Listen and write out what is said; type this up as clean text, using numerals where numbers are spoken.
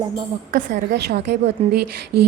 అమ్మ ఒక్కసారిగా షాక్ అయిపోతుంది.